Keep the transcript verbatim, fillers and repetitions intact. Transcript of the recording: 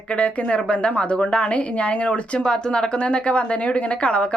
ഇടയ്ക്കിടയ്ക്ക് നിർബന്ധം, അതുകൊണ്ടാണ് ഞാനിങ്ങനെ ഒളിച്ചും പാത്തും നടക്കുന്നതെന്നൊക്കെ വന്ദനയോട് ഇങ്ങനെ കളവൊക്കെ.